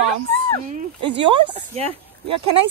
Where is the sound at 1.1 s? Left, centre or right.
Centre.